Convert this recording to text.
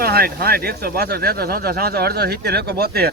60 60 162 63 64 66 68 70 71 72.